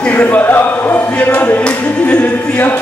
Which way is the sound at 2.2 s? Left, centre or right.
Left.